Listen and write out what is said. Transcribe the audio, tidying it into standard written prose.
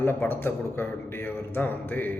நல்ல படத்தை கொடுக்க வேண்டியவர் தான் வந்து.